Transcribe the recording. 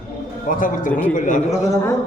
কথা বলতে ফোন করলে হবে।